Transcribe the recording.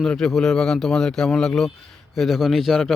একটি ফুলের বাগান তোমাদের কেমন লাগলো? এই দেখো নিচে আর একটা।